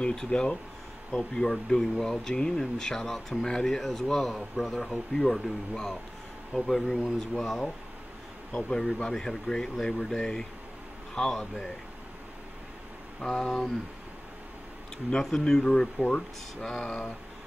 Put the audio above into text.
New today. Hope you are doing well, Gene, and shout out to Maddie as well, brother. Hope you are doing well. Hope everyone is well. Hope everybody had a great Labor Day holiday. Nothing new to report.